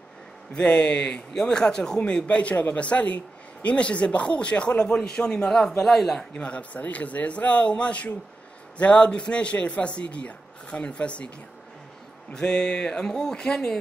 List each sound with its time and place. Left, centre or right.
0.6 s speech: left; by 6.2 s centre
6.3 s speech: left
12.4 s a sound: centre